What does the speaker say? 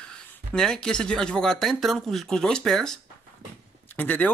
né? Que esse advogado tá entrando com os dois pés, entendeu?